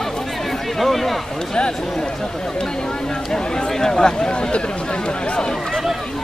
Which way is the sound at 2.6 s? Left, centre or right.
Left.